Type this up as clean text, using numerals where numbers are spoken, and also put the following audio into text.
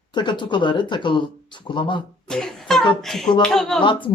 Takatukaları takatukulama Tamam. takatukulatma.